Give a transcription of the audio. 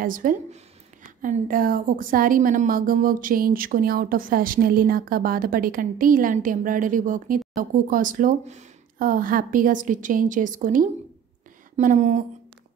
As well. And ఒకసారి మనం మగ్గం వర్క్ చేయించుకొని out of fashion వెళ్ళినాక బాధపడే కంటే ఇలాంటి ఎంబ్రాయిడరీ వర్క్ని తక్కువ కాస్ట్లో హ్యాపీగా స్టిచ్ చేయించేసుకొని మనము.